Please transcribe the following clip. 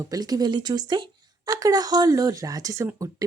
లోపలికి వెళ్ళి చూస్తే అక్కడ హాల్లో రాజసం ఉట్టి.